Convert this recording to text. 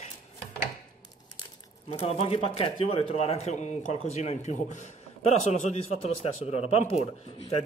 Mancano pochi pacchetti, io vorrei trovare anche un qualcosina in più. Però sono soddisfatto lo stesso per ora. Pampur, Teddy.